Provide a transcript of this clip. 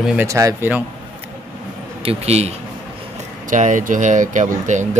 गर्मी में चाय पी रहा हूँ क्योंकि चाय जो है क्या बोलते हैं।